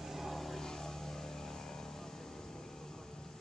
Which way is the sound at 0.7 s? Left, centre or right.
Centre.